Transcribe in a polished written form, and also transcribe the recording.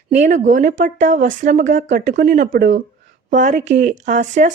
నేను గోనెపట్ట వస్త్రముగా కట్టుకునినప్పుడు వారికి.